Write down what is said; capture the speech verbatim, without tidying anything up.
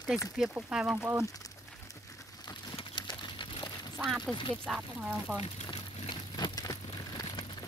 ទេសភាពពុកម៉ែបងប្អូនស្អាតទេសភាពស្អាតពុកម៉ែបងប្អូន។